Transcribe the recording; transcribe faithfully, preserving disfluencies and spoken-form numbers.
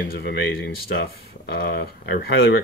Of amazing stuff. Uh, I highly recommend.